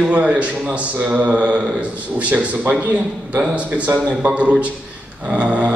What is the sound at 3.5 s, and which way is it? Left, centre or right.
A man's voice, right.